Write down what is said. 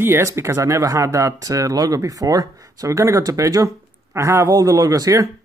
DS because I never had that logo before. So we're going to go to Peijo. I have all the logos here.